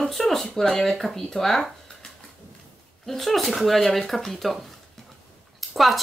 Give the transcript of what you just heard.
Non sono sicura di aver capito, eh. Non sono sicura di aver capito. Qua.